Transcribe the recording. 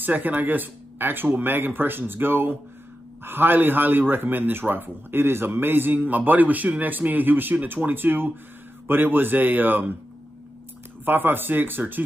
Second, I guess, actual mag impressions go. Highly, highly recommend this rifle. It is amazing. My buddy was shooting next to me. He was shooting a 22, but it was a 5.56 or